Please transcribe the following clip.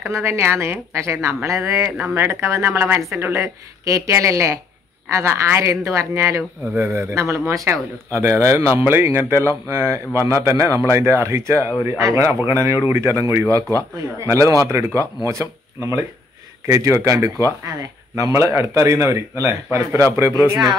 തന്നെയാണ്. പക്ഷെ നമ്മളത് നമ്മളെടുക്കാൻ വന്ന് നമ്മളെ മനസ്സിന്റെ ഉള്ളിൽ കയറ്റിയാലല്ലേ അത് ആരെന്ത് പറഞ്ഞാലും നമ്മൾ മോശമാവൂലോ. അതെ, അതായത് നമ്മൾ ഇങ്ങനത്തെ എല്ലാം വന്നാൽ തന്നെ നമ്മൾ അതിന്റെ അർഹിച്ച ഒരു അവഗണനയോട് കൂടിയിട്ട് അതങ്ങ് ഒഴിവാക്കുക. നല്ലത് മാത്രം എടുക്കുക, മോശം നമ്മൾ കയറ്റി വെക്കാണ്ടിരിക്കുക. നമ്മൾ അടുത്തറിയുന്നവര് അല്ലേ, പരസ്പരം അപ്രേപ്രോ.